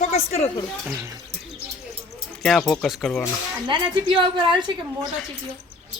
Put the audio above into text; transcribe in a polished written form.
Focus કરો થોડું. ક્યાં ફોકસ કરવાનું? આ નાના ચીપિયો ઉપર હાલશે કે મોટો ચીપિયો?